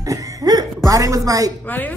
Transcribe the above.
My name is Mike. My name is